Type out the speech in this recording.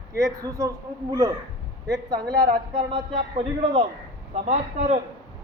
की एक सुसंस्कृत मुलं एक चांगल्या राजकारणाच्या पलीकडे जाऊन समाजकारण.